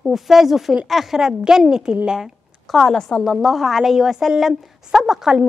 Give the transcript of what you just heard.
وفازوا في الآخرة بجنة الله. قال صلى الله عليه وسلم: سبق.